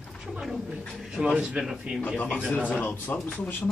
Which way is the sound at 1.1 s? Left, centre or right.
Centre.